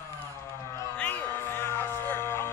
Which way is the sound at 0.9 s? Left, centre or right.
Left.